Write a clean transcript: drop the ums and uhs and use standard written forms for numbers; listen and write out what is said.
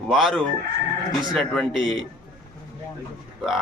వారు తీసినటువంటి.